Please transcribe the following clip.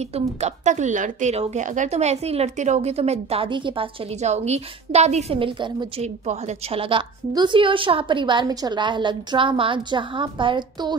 तुम कब तक लड़ते रहोगे, अगर तुम ऐसे ही लड़ते रहोगे तो मैं दादी के पास चली जाऊंगी, दादी से मिलकर मुझे बहुत अच्छा लगा। दूसरी ओर शाह परिवार में चल रहा है अलग ड्रामा, जहां पर तो।